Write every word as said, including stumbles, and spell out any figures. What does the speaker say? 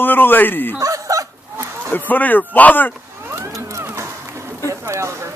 Little lady. In front of your father. That's probably Oliver.